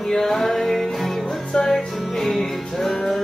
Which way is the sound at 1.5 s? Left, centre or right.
Centre.